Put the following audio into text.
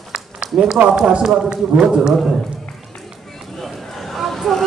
मेरे को आपके आशीर्वाद की बहुत जरूरत है।